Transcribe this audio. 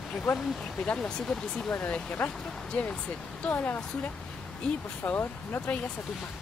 Recuerden respetar los 7 principios de No deje rastro, llévense toda la basura y por favor no traigas a tus mascotas.